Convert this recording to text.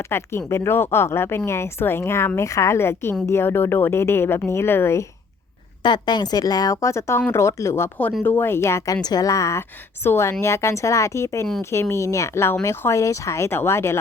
ตัดกิ่งเป็นโรคออกแล้วเป็นไงสวยงามไหมคะ เหลือกิ่งเดียวโดโดเดเดแบบนี้เลย ตัดแต่งเสร็จแล้วก็จะต้องรดหรือว่าพ่นด้วยยากันเชื้อรา ส่วนยากันเชื้อราที่เป็นเคมีเนี่ยเราไม่ค่อยได้ใช้แต่ว่าเดี๋ยว